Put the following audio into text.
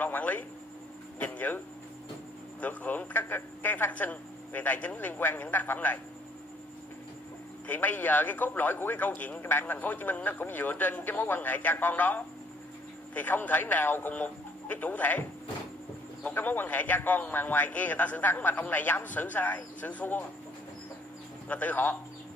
Quản lý, gìn giữ, được hưởng các cái phát sinh về tài chính liên quan những tác phẩm này. Thì bây giờ cái cốt lõi của cái câu chuyện cái bạn Thành phố Hồ Chí Minh nó cũng dựa trên cái mối quan hệ cha con đó. Thì không thể nào cùng một cái chủ thể, một cái mối quan hệ cha con mà ngoài kia người ta xử thắng mà trong này dám xử sai, xử thua là tự họ.